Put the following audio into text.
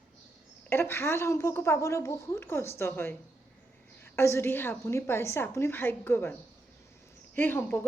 এটা ভাল সম্পৰ্ক পাবলৈ বহুত কষ্ট হয়, আৰু যদিহে আপুনি পাইছে, আপুনি ভাগ্যৱান। সেই সম্পৰ্ক।